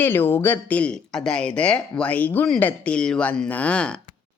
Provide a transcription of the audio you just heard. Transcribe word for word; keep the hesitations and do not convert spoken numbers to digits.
ലോകത്തിൽ, അതായത് വൈകുണ്ഠത്തിൽ വന്ന്.